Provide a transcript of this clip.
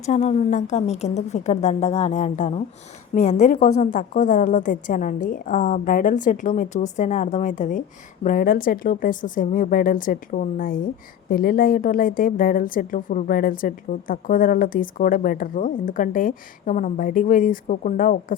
Channel ఉన్నాక మీకు ఎందుకు ఫికర్ దండగా అని అంటాను. మీ అందరి కోసం తక్కువ ధరలో తెచ్చానండి. బ్రైడల్ సెట్లు మీరు చూస్తేనే అర్థమవుతుంది. బ్రైడల్ సెట్లు plus semi bridal సెట్లు ఉన్నాయి. పెళ్ళిళ్ళు అయ్యేటోళ్ళు అయితే బ్రైడల్ సెట్లు, ఫుల్ బ్రైడల్ సెట్లు తక్కువ ధరలో తీసుకోవడం బెటరు. ఎందుకంటే ఇక మనం బయటికి పోయి తీసుకోకుండా ఒక్క.